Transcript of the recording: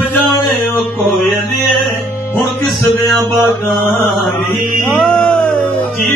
جانے او کوئلیے، ہن کس دیاں باغاں دی۔ جی۔